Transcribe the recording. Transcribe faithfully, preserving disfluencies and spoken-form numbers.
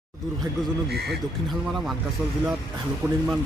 দুৰ্ভাগ্যজনক বিষয়, দক্ষিণ শালমাৰা মানকাচৰ জিলাত লোক নিৰ্মাণ।